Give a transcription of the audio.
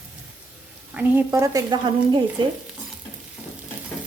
आणि हे परत एकदा हलवून घ्यायचे.